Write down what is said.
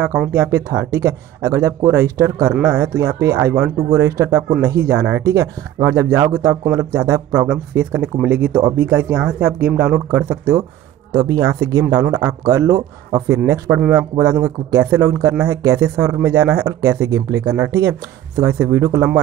Account यहाँ पे था, ठीक है। अगर जब आपको रजिस्टर करना है तो यहाँ पे I want to go register पे आपको नहीं जाना है, ठीक है। अगर जब जाओगे तो आपको मतलब ज़्यादा प्रॉब्लम फेस करने को मिलेगी। तो अभी गाइस यहाँ से आप गेम डाउनलोड कर सकते हो, तो अभी यहाँ से गेम डाउनलोड आप कर लो और फिर नेक्स्ट पार्ट में मैं आपको बता दूंगा कि कैसे लॉगिन करना है, कैसे सर्वर में जाना है और कैसे गेम प्ले करना है, ठीक है। तो गाइस वीडियो को लंबा।